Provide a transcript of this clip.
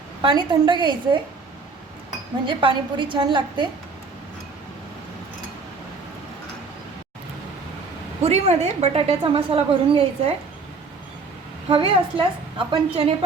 पाणी थंड घ्यायचं आहे, म्हणजे पाणीपुरी छान लागते. पुरीमध्ये बटाट्याचा मसाला भरून घ्यायचा आहे. हवे असल्यास आपण चणे पण.